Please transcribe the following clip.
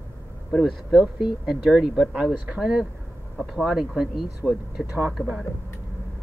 But it was filthy and dirty, but I was kind of applauding Clint Eastwood to talk about it.